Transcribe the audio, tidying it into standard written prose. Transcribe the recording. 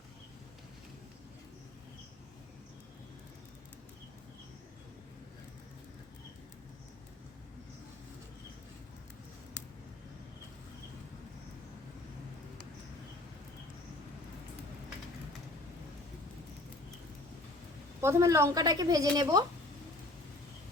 প্রথমে লঙ্কাটাকে ভেজে নেব।